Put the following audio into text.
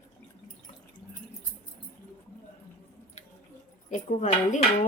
ఎక్కువ కాదండి.